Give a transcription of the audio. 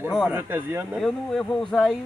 Por hora. Artesiano, né? Eu vou usar aí.